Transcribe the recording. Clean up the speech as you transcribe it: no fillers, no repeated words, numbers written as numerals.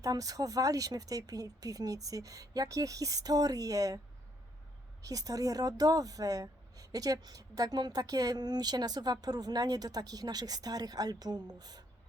Tam schowaliśmy w tej piwnicy, jakie historie, historie rodowe. Wiecie, tak mam takie, mi się nasuwa porównanie do takich naszych starych albumów.